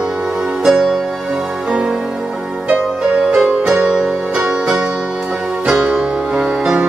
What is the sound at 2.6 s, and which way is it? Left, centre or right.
Music, centre.